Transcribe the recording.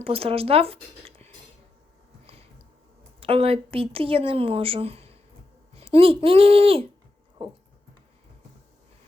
Постраждав. Але піти я не можу. Ні, ні, ні, ні, ні. Фу.